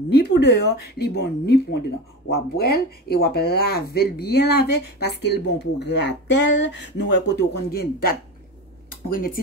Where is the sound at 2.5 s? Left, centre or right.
Left.